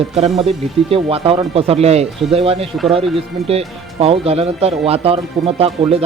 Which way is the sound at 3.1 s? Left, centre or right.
Centre.